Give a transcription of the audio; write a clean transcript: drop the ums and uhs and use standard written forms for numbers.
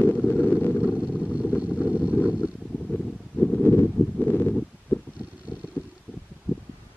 (no speech)